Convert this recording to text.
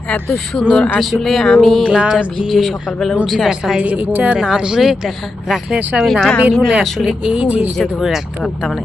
এত সুন্দর। আসলে আমি এটা ভিডিও সকালবেলা উঠে আসলাম যে এটা না ধরে রাখলে আসলে আমি না বের হলে আসলে এই জিনিসটা ধরে রাখতে পারতাম না।